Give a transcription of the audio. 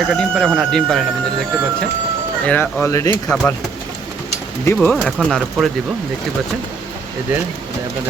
একটা ডিম পারে, এখন আর ডিম পারে না বন্ধুরা, দেখতে পাচ্ছেন। এরা অলরেডি খাবার দিব, এখন আর পরে দিব, দেখতে পাচ্ছেন এদের আপনাদের।